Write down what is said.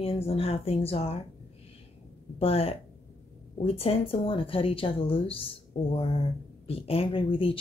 On how things are, but we tend to want to cut each other loose or be angry with each